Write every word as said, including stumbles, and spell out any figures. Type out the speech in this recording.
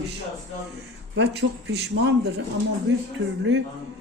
Ve çok pişmandır ama bir türlü.